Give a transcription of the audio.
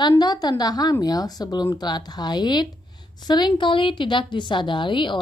Tanda-tanda hamil sebelum telat haid seringkali tidak disadari.